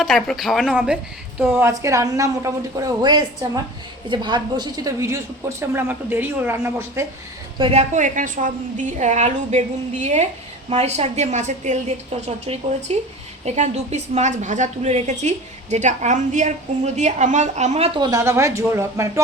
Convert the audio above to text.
তারপর খাওয়ানো হবে। তো আজকে রান্না মোটামুটি করে হয়ে এসছে আমার। এই যে ভাত বসেছি, তো ভিডিও শ্যুট করছি আমরা, আমার একটু দেরি হলো রান্না বসাতে। তো দেখো এখানে সব দিয়ে আলু বেগুন দিয়ে মাছ শাক দিয়ে মাছের তেল দিয়ে একটু চচ্চড়ি করেছি। এখানে 2 পিস মাছ ভাজা তুলে রেখেছি, যেটা আম দিয়ে আর কুমড়ো দিয়ে আমার তোমার দাদা ভাইয়ের ঝোল হবে, মানে।